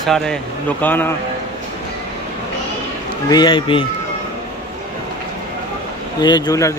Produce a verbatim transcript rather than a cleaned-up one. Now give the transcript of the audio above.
सारे दुकाना V I P. ये ज्वेलर।